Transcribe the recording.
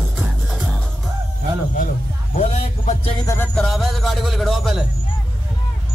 Hello hello, बोले एक बच्चे की तबीयत खराब है तो गाड़ी को लिखड़वा पहले।